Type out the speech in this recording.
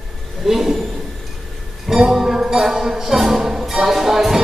Ні. Move the pleasure chuckle like I.